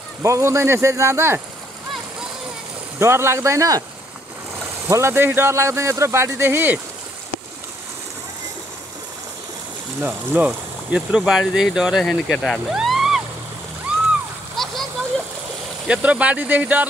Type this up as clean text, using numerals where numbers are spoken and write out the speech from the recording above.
बगाउँदैन यसरी जाँदा डर लाग्दैन? खोलादेखि डर लाग्दैन यत्रो बाढीदेखि? ल ल, यत्रो बाढीदेखि डरै छैन केटाहरूलाई, यत्रो बाढीदेखि डर।